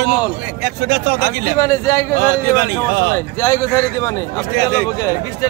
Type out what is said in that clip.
100 টাকা চৌদা কিলো। দিবানে যাই গো সারি দিবানে, সমস্যা নাই। যাই গো সারি দিবানে। আপনি 20 টাকা।